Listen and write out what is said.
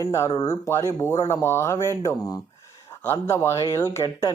அருள் பரிபூரணமாக வேண்டும். அந்த வகையில் கெட்ட